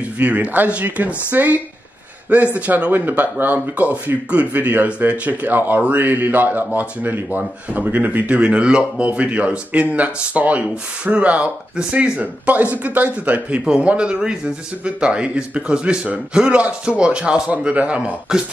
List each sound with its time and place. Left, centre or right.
0.2 s speech: right
2.9 s speech: right
13.7 s speech: right